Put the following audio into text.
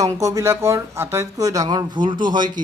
অংকবিলাকৰ আটাইতকৈ ডাঙৰ ভুলটো হয় কি?